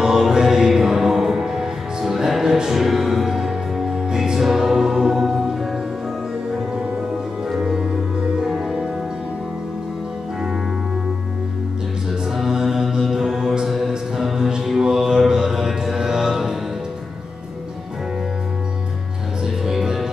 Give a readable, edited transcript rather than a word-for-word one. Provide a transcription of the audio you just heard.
Already know, so let the truth be told. There's a sign on the door says come as you are, but I doubt it. 'Cause if we live